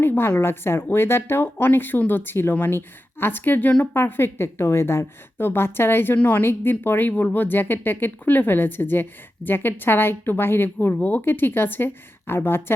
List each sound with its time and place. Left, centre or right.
0.0 s speech: left
3.9 s speech: left